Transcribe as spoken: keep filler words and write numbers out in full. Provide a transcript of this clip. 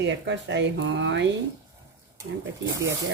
เดือดก็ใส่หอย น้ำกะทิเดือดแล้ว